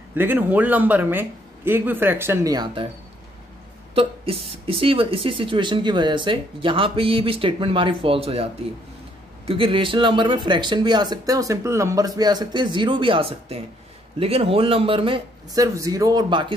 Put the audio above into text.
लेकिन whole number में एक भी फ्रैक्शन नहीं आता है। तो इसी सिचुएशन की वजह से यहाँ पे ये भी स्टेटमेंट हमारी फॉल्स हो जाती है, क्योंकि रेशनल नंबर में फ्रैक्शन भी आ सकते हैं और सिंपल नंबर्स भी आ सकते हैं, जीरो भी आ सकते हैं, लेकिन होल नंबर में सिर्फ जीरो और बाकी।